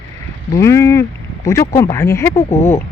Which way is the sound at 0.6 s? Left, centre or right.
Centre.